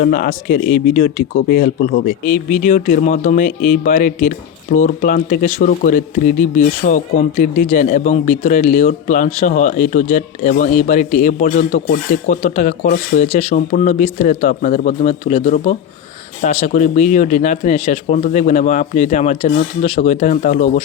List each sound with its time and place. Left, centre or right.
0.0 s speech: left